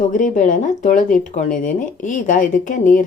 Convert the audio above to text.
ತೊಗರಿ ಬೇಳೆನ ತೊಳೆದಿಟ್ಕೊಂಡಿದ್ದೀನಿ. ಈಗ ಇದಕ್ಕೆ ನೀರು.